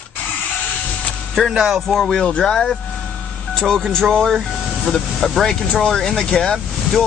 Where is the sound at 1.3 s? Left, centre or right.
Centre.